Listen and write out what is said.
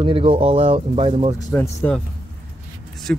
We need to go all out and buy the most expensive stuff. Super.